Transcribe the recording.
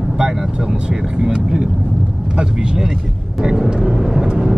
Bijna 240 km per uur. Uit een Michelinetje. Kijk.